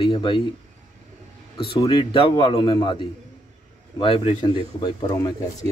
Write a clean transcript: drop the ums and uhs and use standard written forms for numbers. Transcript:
है भाई कसूरी डब वालों में मादी। वाइब्रेशन देखो भाई परों में कैसी है।